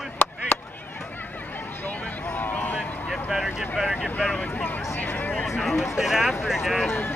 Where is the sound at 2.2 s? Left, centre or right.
Left.